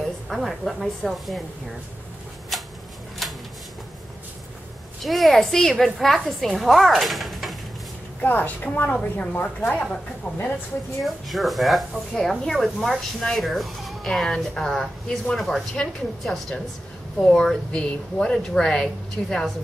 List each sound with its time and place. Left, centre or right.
0.0 s a woman's voice: centre
2.5 s a sound: centre
5.0 s speech: centre
8.2 s a woman's voice: left
11.2 s speech: centre